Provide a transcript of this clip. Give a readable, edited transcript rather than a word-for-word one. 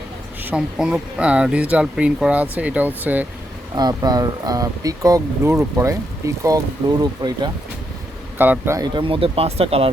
সম্পূর্ণ digital print করা আছে। এটা হচ্ছে আপনার পিকক ব্লুর উপরে, পিকক ব্লুর উপরে এটা কালারটা। এটার মধ্যে পাঁচটা কালার।